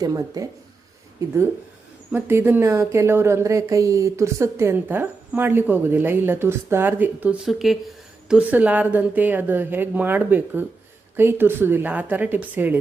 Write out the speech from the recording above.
ಮತ್ತು ಇದು ಮತ್ತು ಇದನ್ನು ಕೆಲವರು ಅಂದರೆ ಕೈ ತುರ್ಸುತ್ತೆ ಅಂತ ಮಾಡಲಿಕ್ಕೆ ಹೋಗೋದಿಲ್ಲ. ಇಲ್ಲ, ತುರ್ಸಲಾರ್ದಂತೆ ಅದು ಹೇಗೆ ಮಾಡಬೇಕು, ಕೈ ತುರ್ಸೋದಿಲ್ಲ, ಆ ಥರ ಟಿಪ್ಸ್ ಹೇಳಿ.